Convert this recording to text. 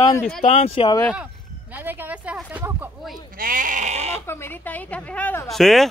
Gran distancia, ve. No, mira que a veces hacemos comidita ahí, ¿te has fijado, va? Sí.